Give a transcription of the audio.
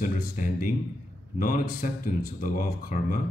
Misunderstanding, non-acceptance of the law of karma.